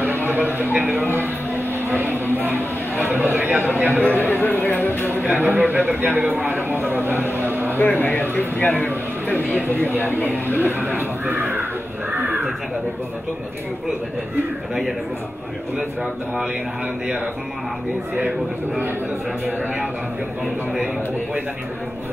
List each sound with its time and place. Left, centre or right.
0.3 s speech: right
1.1 s a sound: right
3.0 s a man's voice: right
4.0 s speech: left
5.4 s a man's voice: right
7.3 s a sound: right
7.8 s speech: left
9.5 s a man's voice: right
10.0 s speech: left
10.3 s speech: right
12.1 s a sound: right